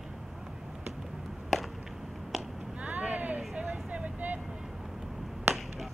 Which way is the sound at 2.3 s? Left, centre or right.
Centre.